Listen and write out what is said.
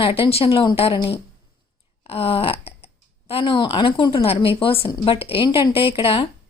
అటెన్షన్లో ఉంటారని తను అనుకుంటున్నారు మీ పర్సన్. బట్ ఏంటంటే ఇక్కడ